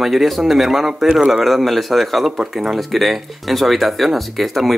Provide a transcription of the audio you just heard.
Mayoría son de mi hermano, pero la verdad me les ha dejado porque no les quiere en su habitación, así que está muy